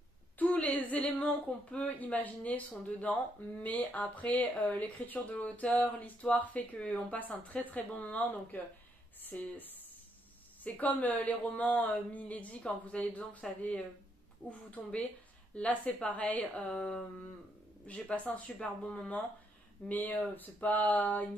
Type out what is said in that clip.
Tous les éléments qu'on peut imaginer sont dedans, mais après l'écriture de l'auteur, l'histoire fait qu'on passe un très très bon moment, donc c'est comme les romans Milady, quand vous allez dedans, vous savez où vous tombez. Là c'est pareil, j'ai passé un super bon moment, mais c'est pas une